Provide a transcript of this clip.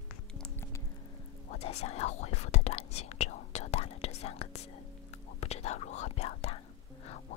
我在想要回复的短信中就打了这三个字，我不知道如何表达。我。